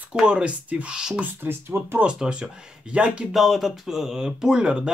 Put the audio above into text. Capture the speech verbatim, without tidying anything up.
Скорости, в шустрости, вот просто во все. Я кидал этот э, пуллер, да,